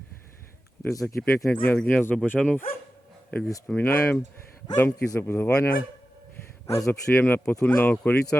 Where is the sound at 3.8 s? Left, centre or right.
Left.